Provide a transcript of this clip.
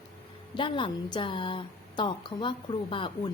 ด้านหลังจะตอกคำว่าครูบาอุ่น